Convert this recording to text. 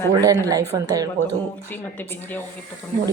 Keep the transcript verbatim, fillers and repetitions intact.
Golden life ಅಂತ ಹೇಳ್ಬೋದು. ಮೂರ್ತಿ ಮತ್ತು ಬಿಂದಿಗೆ ಹೋಗಿ ತೊಗೊಂಡು. ನೋಡಿ.